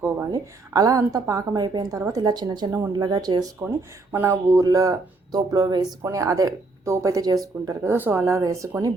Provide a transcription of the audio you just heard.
అలా అంతా పాకం అయిపోయిన తర్వాత ఇలా చిన్న చిన్న ఉండలుగా చేసుకొని మన ఊర్లో తోపులో వేసుకొని, అదే తోపు అయితే చేసుకుంటారు కదా, సో అలా వేసుకొని.